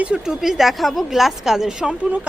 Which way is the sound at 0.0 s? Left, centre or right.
Centre.